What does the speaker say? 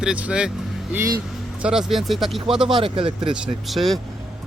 Elektryczny i coraz więcej takich ładowarek elektrycznych. Przy